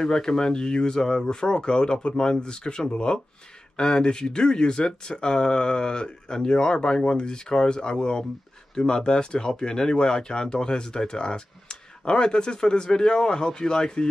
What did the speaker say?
Recommend you use a referral code. I'll put mine in the description below. And if you do use it, and you are buying one of these cars, I will do my best to help you in any way I can. Don't hesitate to ask. All right, that's it for this video. I hope you like the